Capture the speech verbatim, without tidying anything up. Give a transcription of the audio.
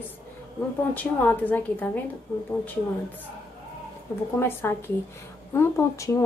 Um pontinho antes aqui, tá vendo? Um pontinho antes. Eu vou começar aqui um pontinho.